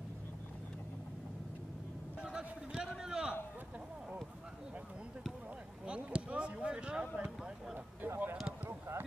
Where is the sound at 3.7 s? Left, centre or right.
Right.